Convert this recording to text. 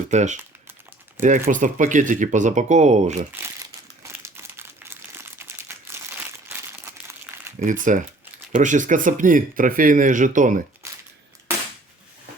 Теж. Я їх просто в пакетики позапаковував вже. І це. Короче, з кацапні трофейні жетони.